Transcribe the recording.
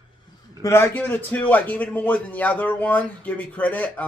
But I give it a 2. I gave it more than the other one. Give me credit.